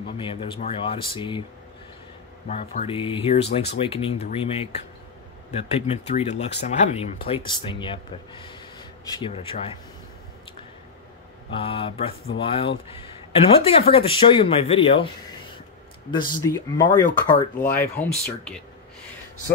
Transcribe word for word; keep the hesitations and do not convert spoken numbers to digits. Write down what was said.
I mean, there's Mario Odyssey, Mario Party. Here's Link's Awakening, the remake, the Pikmin three Deluxe. I haven't even played this thing yet, but I should give it a try. Uh, Breath of the Wild. And one thing I forgot to show you in my video, this is the Mario Kart Live Home Circuit. So